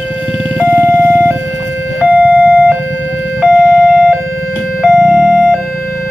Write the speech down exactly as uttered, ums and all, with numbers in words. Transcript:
(no speech)